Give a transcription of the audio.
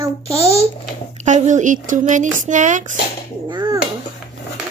Okay? I will eat too many snacks? No.